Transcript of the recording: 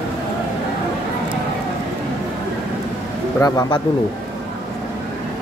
Berapa? 40?